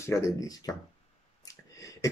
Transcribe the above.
Tedesca. E